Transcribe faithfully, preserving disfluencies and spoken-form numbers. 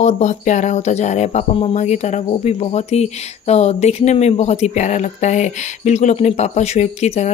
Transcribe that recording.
और बहुत प्यारा होता जा रहा है। पापा मम्मा की तरह वो भी बहुत ही देखने में बहुत ही प्यारा लगता है, बिल्कुल अपने पापा शोएब की तरह।